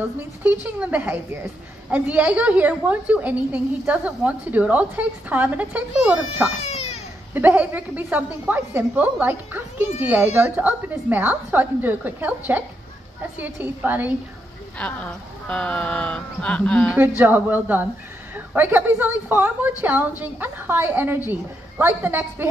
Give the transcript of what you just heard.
Means teaching them behaviors. And Diego here won't do anything he doesn't want to do. It all takes time and it takes a lot of trust. The behavior can be something quite simple, like asking Diego to open his mouth so I can do a quick health check. I see your teeth, buddy. Uh-oh. Uh-uh. Good job, well done. Or it can be something far more challenging and high energy, like the next behavior.